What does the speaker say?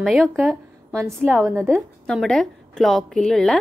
സമയമൊക്കെ മനസ്സിലാവുന്നത് നമ്മുടെ ക്ലോക്കിലുള്ള.